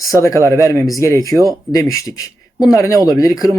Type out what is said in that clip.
Sadakalar vermemiz gerekiyor demiştik. Bunlar ne olabilir? Kırmızı